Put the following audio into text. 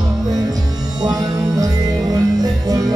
Cuando llegó el tecolote.